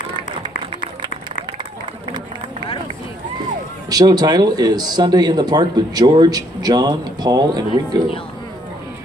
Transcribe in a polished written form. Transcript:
The show title is Sunday in the Park with George, John, Paul, and Ringo.